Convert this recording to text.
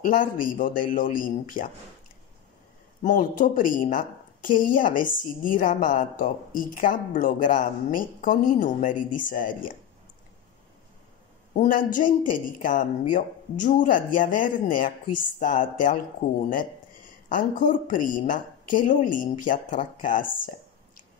L'arrivo dell'Olimpia, molto prima che io avessi diramato i cablogrammi con i numeri di serie. Un agente di cambio giura di averne acquistate alcune ancor prima che l'Olimpia attraccasse.